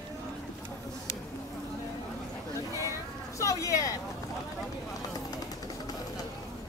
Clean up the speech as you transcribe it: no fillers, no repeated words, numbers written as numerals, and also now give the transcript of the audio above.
少爷。